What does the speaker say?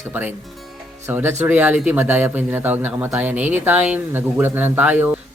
Ka pa rin. So that's the reality, madaya po yung tinatawag na kamatayan. Anytime, nagugulat na lang tayo.